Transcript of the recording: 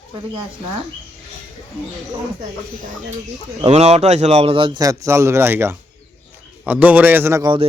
মানে অটো আইছিল, আপনার চালু করে রাখিকা। আর দুপুরে গেছে না কও।